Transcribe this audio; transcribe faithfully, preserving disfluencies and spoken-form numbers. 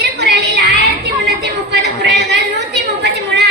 திருக்குறளில் ஆயிரத்தி முன்னூத்தி முப்பது குறள்கள், நூத்தி முப்பத்தி மூணு.